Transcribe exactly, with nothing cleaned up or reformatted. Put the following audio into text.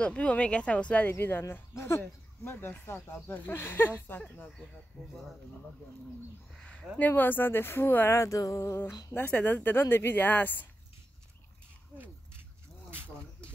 So people make get time to start the build now. Make dem make dem start abeg. If dem don start now, go help over. Neighbors not dey full around though. That's why they don't, they don't dey build their house.